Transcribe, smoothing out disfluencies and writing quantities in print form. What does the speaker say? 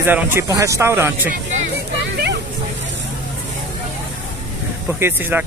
Fizeram tipo um restaurante. Porque esses daqui.